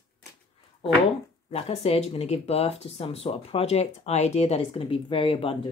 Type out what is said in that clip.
Or, like I said, you're going to give birth to some sort of project, idea that is going to be very abundant.